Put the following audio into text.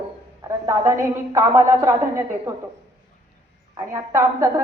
कारण दादा नेहमी कामाला प्राधान्य देत होतो आणि आता आमचा.